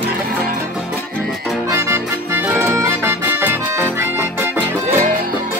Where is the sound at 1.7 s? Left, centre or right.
Right.